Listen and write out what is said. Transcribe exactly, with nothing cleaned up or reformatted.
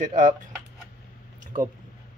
It up, go.